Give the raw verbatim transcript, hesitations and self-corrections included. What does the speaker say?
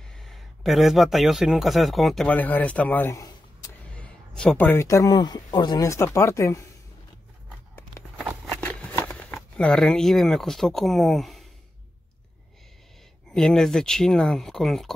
Pero es batalloso y nunca sabes cómo te va a dejar esta madre. So, para evitarme, ordené esta parte. La agarré en eBay, me costó como... Viene de China, con, con